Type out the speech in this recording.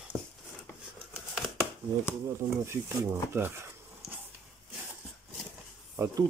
Но аккуратно, но эффективно. Так. А тут